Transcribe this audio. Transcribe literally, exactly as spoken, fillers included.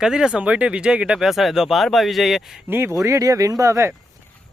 கதிரேசன் போயிட்டு விஜய் கிட்ட பேசுற, இதோ பார்பா விஜய், நீ ஒரேடியா வெண்பாவை.